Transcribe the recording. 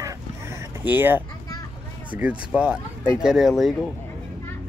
Yeah, it's a good spot. Ain't that illegal?